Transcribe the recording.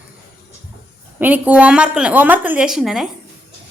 వీనికి హోంవర్క్లు చేసిండనే.